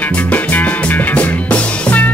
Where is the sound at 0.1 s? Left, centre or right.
Left.